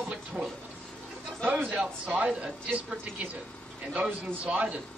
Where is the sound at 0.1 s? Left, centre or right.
Right.